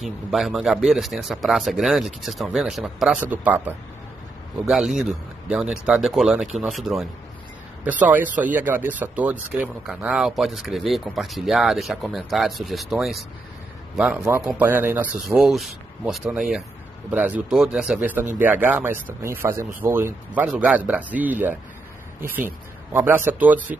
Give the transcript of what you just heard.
No bairro Mangabeiras tem essa praça grande aqui que vocês estão vendo, chama Praça do Papa. Lugar lindo, de onde a gente está decolando aqui o nosso drone. Pessoal, é isso aí, agradeço a todos, inscrevam no canal, pode inscrever, compartilhar, deixar comentários, sugestões. Vão acompanhando aí nossos voos, mostrando aí o Brasil todo. Dessa vez estamos em BH, mas também fazemos voos em vários lugares, Brasília, enfim. Um abraço a todos.